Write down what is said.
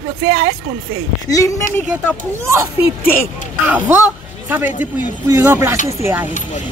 CAS konn fè. Li menm li gentan pwofite avan, sa vle di pou li ranplase CAS.